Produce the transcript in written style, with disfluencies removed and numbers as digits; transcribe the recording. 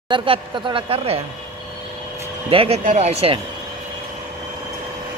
इधर का तो थोड़ा कर रहे हैं, देख करो ऐसे।